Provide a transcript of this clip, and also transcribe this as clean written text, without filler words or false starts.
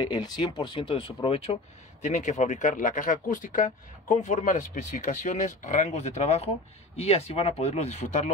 El 100% de su provecho, tienen que fabricar la caja acústica conforme a las especificaciones, rangos de trabajo, y así van a poderlo disfrutarlo.